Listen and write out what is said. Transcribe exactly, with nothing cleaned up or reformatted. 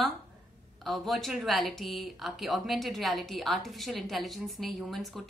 Virtual reality, आपकी augmented reality, artificial intelligence ने humans को।